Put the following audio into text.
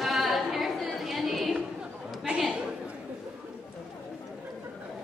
Harrison, Andy, Megan.